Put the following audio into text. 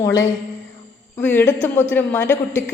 മോളെ, വീടെത്തുമ്പോത്തിനും ഉമ്മാന്റെ കുട്ടിക്ക്.